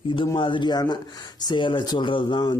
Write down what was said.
இது மாதிரியான செயலை சொல்கிறது தான்.